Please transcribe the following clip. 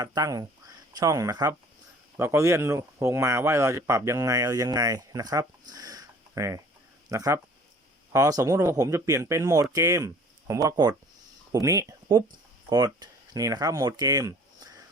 ตั้งช่องนะครับ เราก็เลื่อนลงมาว่าเราจะปรับยังไงอะไรยังไงนะครับ นี่ นะครับ พอสมมุติว่าผมจะเปลี่ยนเป็นโหมดเกม ผมก็กดปุ่มนี้ปุ๊บกดนี่นะครับโหมดเกม